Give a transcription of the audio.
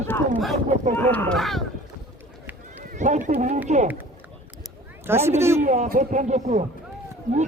10분 3격 발표합니다. 40대 1조. 자, 12대 6. 메탄 족구.